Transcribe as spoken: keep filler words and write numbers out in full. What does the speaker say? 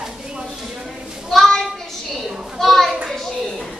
Fly fishing, fly fishing.